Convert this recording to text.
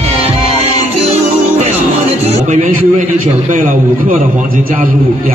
我们园区为你准备了5克的黄金，价值2。